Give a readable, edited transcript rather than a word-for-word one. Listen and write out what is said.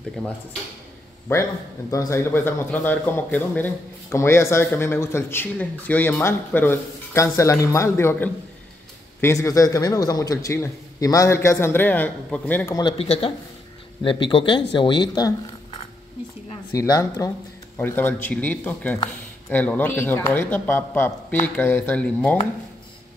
Te quemaste. Bueno, entonces ahí les voy a estar mostrando a ver cómo quedó. Miren, como ella sabe que a mí me gusta el chile, se oye mal, pero cansa el animal, dijo aquel. Fíjense que ustedes que a mí me gusta mucho el chile. Y más el que hace Andrea, porque miren cómo le pica acá. ¿Le picó qué? Cebollita. Y cilantro. Cilantro. Ahorita va el chilito, que el olor que se soltó ahorita, papa pica, y ahí está el limón.